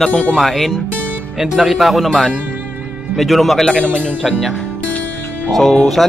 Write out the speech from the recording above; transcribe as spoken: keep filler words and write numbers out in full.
Na itong kumain. And nakita ko naman, medyo lumaki-laki naman yung tiyan niya. So, sana